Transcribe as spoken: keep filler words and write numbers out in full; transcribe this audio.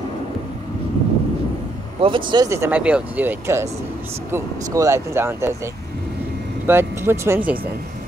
Well, if it's Thursdays, I might be able to do it, 'cause school, school life comes out on Thursday. But what's Wednesdays then?